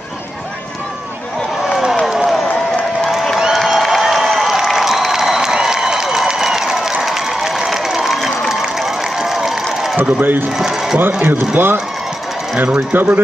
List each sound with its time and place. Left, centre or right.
1.7 s a sound: centre
3.5 s crowd: centre
9.9 s speech: right
10.6 s speech: centre
11.2 s speech: right